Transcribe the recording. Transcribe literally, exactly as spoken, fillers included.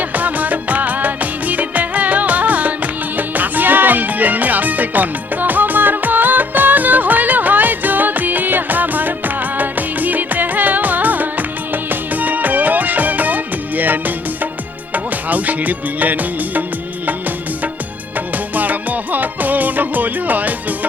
আমার বাড়ির দেওয়ানি। আস্তে কন বিয়ানি, আস্তে কন। তোমার মতন হইল হয় যদি আমার বাড়ির দেওয়ানি। ও শোনো বিয়ানি, ও হাউসের বিয়ানি, তোমার মহতন হইল হয়।